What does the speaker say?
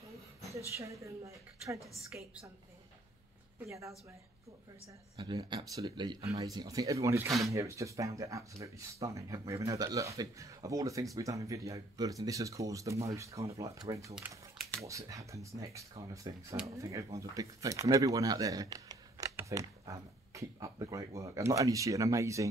To show them like trying to escape something. Yeah, that was my thought process. Absolutely amazing. I think everyone who's come in here has just found it absolutely stunning, haven't we? We know that, look, I think of all the things we've done in Video Bulletin, this has caused the most kind of like parental what's it happens next kind of thing. So I think everyone's a big thank from everyone out there. I think keep up the great work. And not only is she an amazing